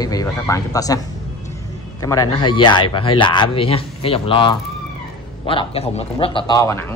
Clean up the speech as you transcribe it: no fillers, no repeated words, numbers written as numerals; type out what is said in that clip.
Quý vị và các bạn chúng ta xem. Cái model nó hơi dài và hơi lạ quý vị ha. Cái dòng loa quá độc, cái thùng nó cũng rất là to và nặng.